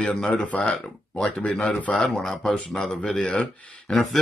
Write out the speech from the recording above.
Like to be notified when I post another video. And if